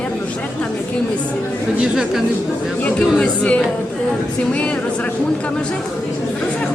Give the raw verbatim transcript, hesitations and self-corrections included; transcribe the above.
ЖЕК там якимись Тоді ЖЕКа не буде, а буде Якимись О С Б Б. е, цими розрахунками ЖЕК.